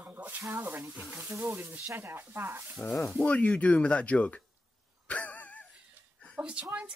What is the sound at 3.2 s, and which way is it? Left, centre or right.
Speech, left.